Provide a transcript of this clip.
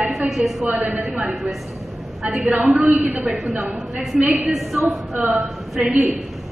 Clarify చేసుకోవాలన్నది మా request. అది ground rule కింద పెట్టుకుందాము. Let's make this so friendly.